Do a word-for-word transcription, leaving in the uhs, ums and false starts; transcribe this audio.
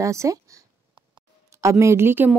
तरह से। अब मैं इडली के।